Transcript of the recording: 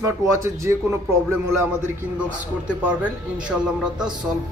Smart ওয়াচের যে কোনো problem হলে আমাদের ইনবক্স করতে পারবেন, ইনশাল্লাহ আমরা তা সলভ।